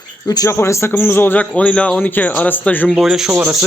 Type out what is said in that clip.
3 Japones takımımız olacak. 10 ila 12 arasında Jumbo ile Show arası.